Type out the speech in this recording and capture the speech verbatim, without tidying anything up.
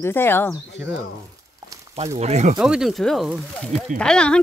드세요. 싫어요. 빨리 오래요. 여기 좀 줘요. 딸랑 한.